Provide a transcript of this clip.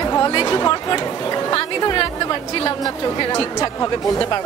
হলে একটু পরপর পানি ধরে রাখতে পারছিলাম না চোখের। ঠিকঠাক ভাবে বলতে পারবো।